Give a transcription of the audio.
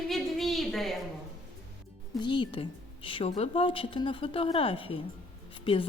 Відвідаємо. Діти, що ви бачите на фотографії?